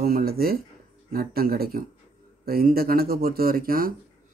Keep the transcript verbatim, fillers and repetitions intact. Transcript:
அல்லது நட்டம் கிடைக்கும். இப்போ இந்த கணக்கை பொறுத்த வரைக்கும்.